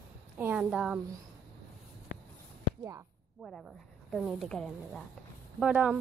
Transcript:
And, yeah, whatever. Don't need to get into that. But,